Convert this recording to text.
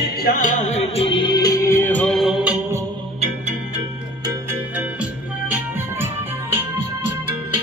चाहती हो।